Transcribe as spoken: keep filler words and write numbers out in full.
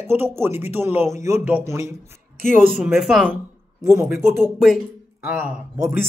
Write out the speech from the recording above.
Kó tó kò níbi tó ń lọ yóò dọkùnrin. Kí oṣù mẹ́fà wo mọ̀ pé kó tó pé, Bobrisky.